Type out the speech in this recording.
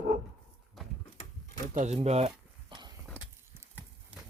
됐다, 진배.